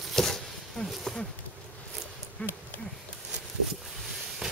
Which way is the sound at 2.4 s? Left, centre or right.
Left.